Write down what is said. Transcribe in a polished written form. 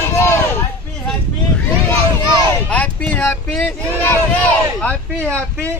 Happy happy happy happy happy happy.